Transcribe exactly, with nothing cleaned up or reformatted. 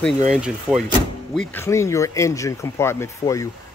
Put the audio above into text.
Clean your engine for you. We clean your engine compartment for you.